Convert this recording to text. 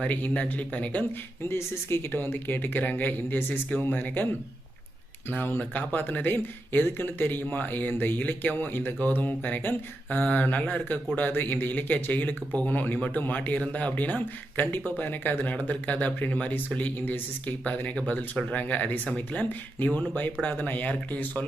மாதிரி இந்த அஞ்சலி பையனுக்கு இந்த எஸ்எஸ்கே கிட்ட வந்து கேட்டுக்கிறாங்க. இந்த எஸ்எஸ்கேவும் எனக்கு நான் உன்னை காப்பாற்றினதே எதுக்குன்னு தெரியுமா? இந்த இலக்கியாவும் இந்த கௌதமும் எனக்கு நல்லா இருக்கக்கூடாது, இந்த இலக்கியா ஜெயிலுக்கு போகணும், நீ மட்டும் மாட்டியிருந்தா அப்படின்னா கண்டிப்பாக எனக்கு அது நடந்திருக்காது அப்படின்னு மாதிரி சொல்லி இந்த எஸ்எஸ்கே பார்த்தீங்கன்னா பதில் சொல்கிறாங்க. அதே சமயத்தில் நீ ஒன்றும் பயப்படாத, நான் யாருக்கிட்டையும் சொல்ல.